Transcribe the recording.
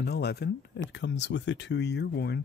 11. It comes with a 2-year warranty.